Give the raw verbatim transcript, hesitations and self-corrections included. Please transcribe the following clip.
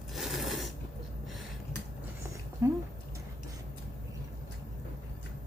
음.